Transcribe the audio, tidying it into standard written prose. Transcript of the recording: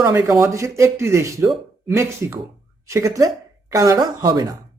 America মহাদেশের একটি দেশ ছিল মেক্সিকো, সেক্ষেত্রে কানাডা হবে না।